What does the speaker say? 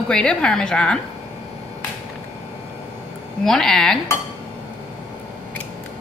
Grated Parmesan, 1 egg.